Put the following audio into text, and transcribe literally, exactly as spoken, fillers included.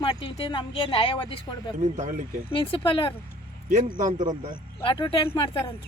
ಮಾಡ್ತೀವಿ ಅಂತ ನಮಗೆ ನ್ಯಾಯ ಒದಗಿಸ್ಕೊಡ್ಬೇಕು. ಜಮೀನು ತಗೊಳ್ಳಿಕ್ಕೆ? ಮುನ್ಸಿಪಲ್ ಅವರು. ಏನ್ ತಗೊಂತಾರಂತೆ? ವಾಟರ್ ಟ್ಯಾಂಕ್ ಮಾಡ್ತಾರಂತೆ.